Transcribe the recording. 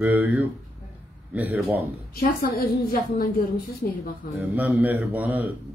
Böyüyü Mehribandır. Şəxsən özünüz yaxından görmüsünüz Mehriban xanımı? Mən Mehribanı.